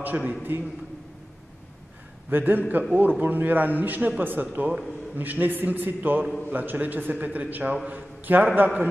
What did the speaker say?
Acelui timp, vedem că orbul nu era nici nepăsător, nici nesimțitor la cele ce se petreceau, chiar dacă